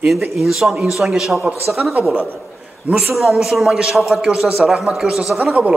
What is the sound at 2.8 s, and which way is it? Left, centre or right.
Speech, right.